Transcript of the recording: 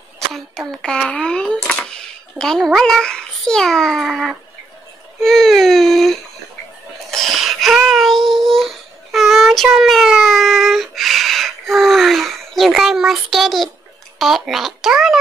Cantumkan. Dan voila, siap. Hai. Oh, comel lah. Oh, you guys must get it at McDonald's.